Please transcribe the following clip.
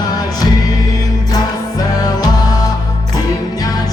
Жінка з села, півня.